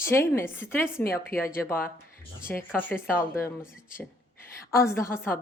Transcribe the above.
Şey mi, stres mi yapıyor acaba? Şey, kafes aldığımız için. Az daha sabret.